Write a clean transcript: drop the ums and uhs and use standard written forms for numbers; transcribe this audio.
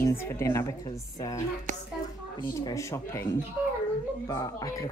For dinner because we need to go shopping, but I could have